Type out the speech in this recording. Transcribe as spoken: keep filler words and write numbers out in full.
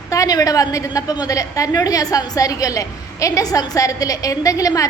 താൻ ഇവിടെ വന്നിരുന്നപ്പം മുതൽ തന്നോട് ഞാൻ സംസാരിക്കുമല്ലേ? എന്റെ സംസാരത്തിൽ എന്തെങ്കിലും മാറ്റം?